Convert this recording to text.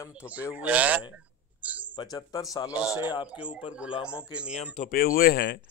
थोपे हुए हैं, 75 सालों से आपके ऊपर गुलामों के नियम थोपे हुए हैं।